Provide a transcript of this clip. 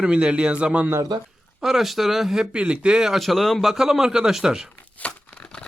İlerleyen zamanlarda. Araçları hep birlikte açalım bakalım arkadaşlar.